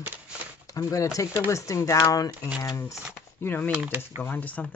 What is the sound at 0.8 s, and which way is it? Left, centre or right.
Speech, left.